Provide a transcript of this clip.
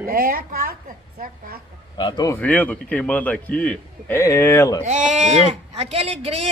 É a quarta, essa é a quarta. Ah, tô vendo que quem manda aqui é ela. É, aquele grito.